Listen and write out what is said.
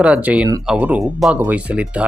ಜೈನ್ ಅವರು ಭಾಗವಹಿಸಲಿದ್ದಾರೆ.